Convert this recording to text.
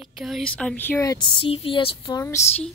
Hey guys, I'm here at CVS Pharmacy.